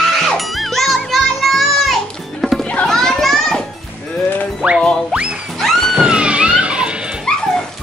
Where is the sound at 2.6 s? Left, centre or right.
Left.